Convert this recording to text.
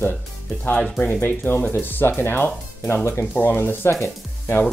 The tide's bringing bait to them. If it's sucking out, then I'm looking for them in the second. Now we're